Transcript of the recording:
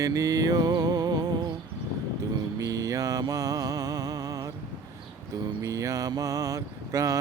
নিও। তুমি আমার, তুমি আমার প্রাণ।